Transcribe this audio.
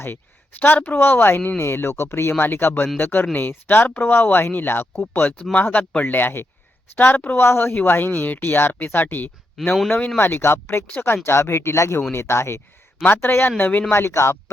आहे. स्टार प्रवाह वाहिनीने लोकप्रिय मालिका बंद करणे स्टार प्रवाह वाहिनीला खूपच महागात पडले आहे. स्टार प्रवाह ही वाहिनी TRPसाठी नवनवीन मालिका प्रेक्षकांच्या भेटीला घेऊन येत आहे. मात्र या नवीन मालिका.